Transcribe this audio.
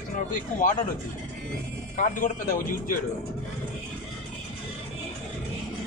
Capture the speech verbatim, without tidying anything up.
ఎక్కువ వాడడు, అది కార్డు కూడా పెద్ద యూజ్ చేయడు.